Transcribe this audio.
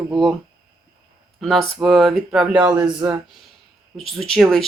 Було. Нас відправляли з училища.